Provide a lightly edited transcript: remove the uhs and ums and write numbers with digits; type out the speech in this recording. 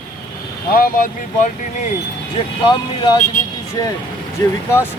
આમ આદમી પાર્ટીની જે કામની રાજનીતિ છે, જે વિકાસ.